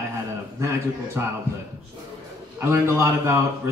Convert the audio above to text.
I had a magical childhood. I learned a lot about